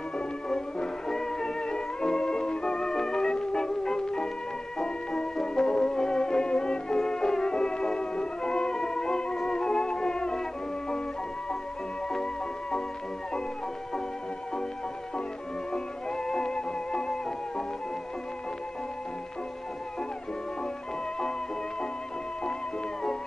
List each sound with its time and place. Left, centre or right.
0.5 s music: centre
15.7 s music: centre